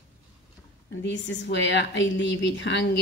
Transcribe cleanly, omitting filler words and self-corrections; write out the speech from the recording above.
And this is where I leave it hanging.